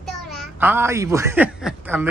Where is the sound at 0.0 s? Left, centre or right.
Centre.